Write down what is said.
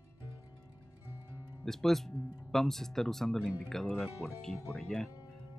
Después vamos a estar usando la indicadora por aquí y por allá.